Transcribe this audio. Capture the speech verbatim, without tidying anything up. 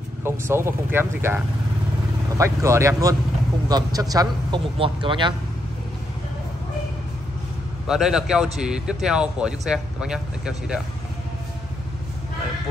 Không xấu và không kém gì cả. Vách cửa đẹp luôn, khung gầm chắc chắn, không mục mọt các bác nhá. Và đây là keo chỉ tiếp theo của chiếc xe các bác nhá. Đây keo chỉ đây ạ. Đấy,